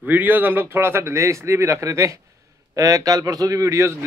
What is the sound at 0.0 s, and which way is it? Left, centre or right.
A man's voice, right.